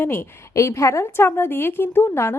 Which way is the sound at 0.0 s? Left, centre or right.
Left.